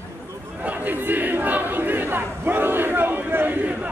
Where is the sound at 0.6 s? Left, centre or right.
Right.